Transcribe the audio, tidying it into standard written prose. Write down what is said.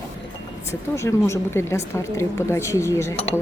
Це теж може бути для стартерів подачі їжі.